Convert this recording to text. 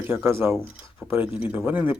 Як я казав в попередньому відео, вони не